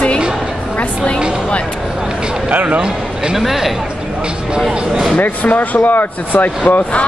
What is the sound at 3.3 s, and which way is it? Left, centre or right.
Speech, centre.